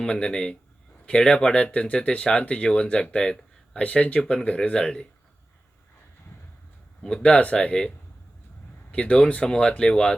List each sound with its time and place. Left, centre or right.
0.0 s speech: centre
7.0 s speech: left